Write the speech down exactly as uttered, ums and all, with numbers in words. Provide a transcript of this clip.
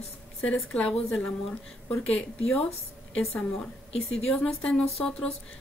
Ser esclavos del amor, porque Dios es amor. Y si Dios no está en nosotros,